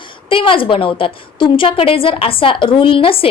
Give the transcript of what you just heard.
तेव्हाच बनवतात. तुमच्याकडे जर असा रूल नसेल.